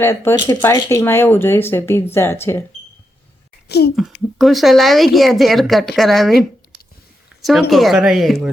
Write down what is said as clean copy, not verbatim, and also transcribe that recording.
પછી પાર્ટીમાં એવું જોઈશે, પિઝા છે. કુશલ આવી ગયા છે હેરકટ કરાવી. શું કે? કરાઈ.